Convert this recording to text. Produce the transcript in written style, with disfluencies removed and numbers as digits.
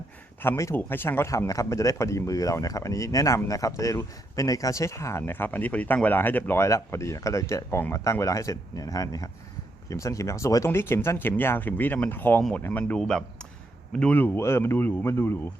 ทำไม่ถูกให้ช่างเขาทำนะครับ มันจะได้พอดีมือเรานะครับ อันนี้แนะนำนะครับจะได้รู้เป็นนาฬิกาใช้ถ่านนะครับ อันนี้พอดีตั้งเวลาให้เรียบร้อยแล้วพอดีก็เลยแกะกล่องมาตั้งเวลาให้เสร็จเนี่ยนะฮะนี่ครับ เข็มสั้นเข็มยาวสวยตรงที่เข็มสั้นเข็มยาวเข็มวินะมันทองหมดนะมันดูแบบ มันดูหรูเออมันดูหรูมันดูหรู